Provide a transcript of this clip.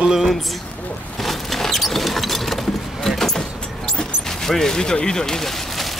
Balloons. Wait, you do it, you do it, you do it.